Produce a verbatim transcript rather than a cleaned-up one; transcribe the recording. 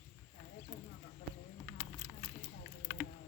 แต่ได้พบมากับตรงนี้ทางท่านผู้ชายเป็นเวลา